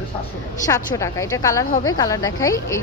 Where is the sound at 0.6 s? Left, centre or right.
Centre.